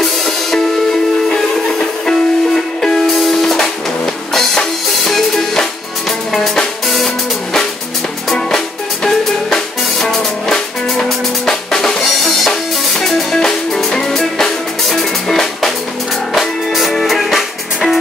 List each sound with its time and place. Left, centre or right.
0.0 s music: centre
8.3 s music: centre